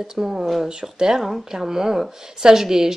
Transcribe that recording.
Sur terre, hein, clairement. Ça, je l'ai.